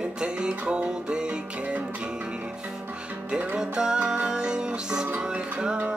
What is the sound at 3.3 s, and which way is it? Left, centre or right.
Music, right.